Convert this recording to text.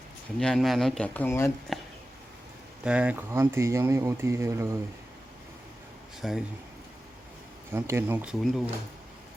สัญญาณมาแล้วจากเครื่องวัด แต่ความถี่ยังไม่ OTA เลย ใส่3760ดู